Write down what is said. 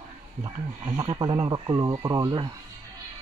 Laki. Ang laki pala ng rock crawler.